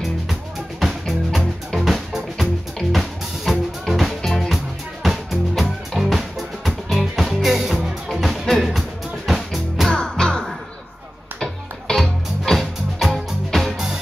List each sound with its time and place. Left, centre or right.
0.3 s music: centre
9.8 s music: centre